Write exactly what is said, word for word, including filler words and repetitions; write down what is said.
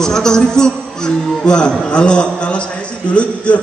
Satu hari full. Iya. Wah, kalau kalau saya sih dulu jujur.